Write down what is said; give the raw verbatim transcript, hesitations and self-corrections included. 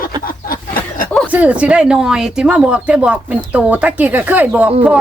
โอ้ซื้อสิได้หน่อยที่มาบอกแต่บอกเป็นโตตะกี้ก็เคยบอกพ่อ